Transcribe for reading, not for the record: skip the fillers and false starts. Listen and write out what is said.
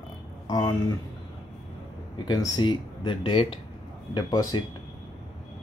On, you can see the date, deposit.